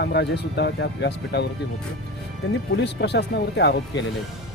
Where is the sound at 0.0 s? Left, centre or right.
Left.